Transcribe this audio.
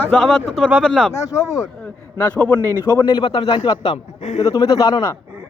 জামাত তো তোমার বাপের নাম। না সবুর। না, শোভন নেই, শোভন নেই পারতাম, আমি জানতে পারতাম, কিন্তু তুমি তো জানো না।